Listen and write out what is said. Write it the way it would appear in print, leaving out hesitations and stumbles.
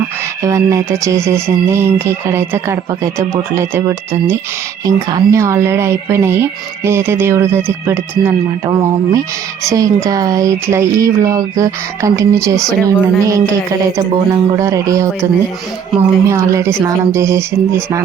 ఇవన్నీ అయితే చేసేసింది. ఇంకా ఇక్కడైతే కడపకైతే బొట్లు అయితే పెడుతుంది. ఇంకా అన్నీ ఆల్రెడీ అయిపోయినాయి. ఇదైతే దేవుడి గదికి పెడుతుంది అనమాట మా మమ్మీ. సో ఇంకా ఇట్లా ఈ వ్లాగ్ కంటిన్యూ చేస్తూనే ఉండండి. ఇంకా ఇక్కడైతే బోనం కూడా రెడీ అవుతుంది. మా మమ్మీ ఆల్రెడీ స్నానం చేసేసింది. స్నానం.